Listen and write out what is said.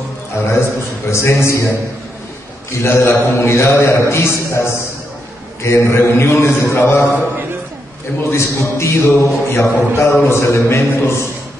Agradezco su presencia y la de la comunidad de artistas que en reuniones de trabajo hemos discutido y aportado los elementos.